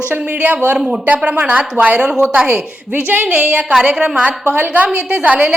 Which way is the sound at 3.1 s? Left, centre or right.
Right.